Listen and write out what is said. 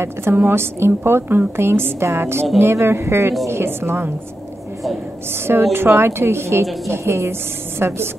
The most important things that never hurt his lungs. So try to hit his.